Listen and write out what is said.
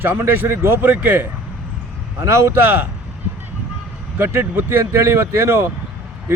ಚಾಮುಂಡೇಶ್ವರಿ ಗೋಪುರಕ್ಕೆ ಅನಾಹುತ ಕಟ್ಟಿಟ್ಟು ಬುತ್ತಿ ಅಂತೇಳಿ ಇವತ್ತೇನು.